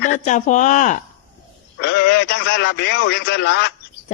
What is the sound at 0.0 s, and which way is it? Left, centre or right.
A woman's voice, left.